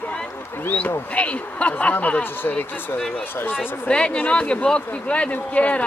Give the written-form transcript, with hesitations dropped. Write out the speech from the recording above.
We know. Znamo da će se Riki sve da da, sad šta se Prednje noge, Boki, gledaj u kera.